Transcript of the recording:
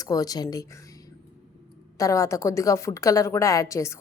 చేసుకోవచ్చండి. తర్వాత కొద్దిగా ఫుడ్ కలర్ కూడా యాడ్ చేసుకో.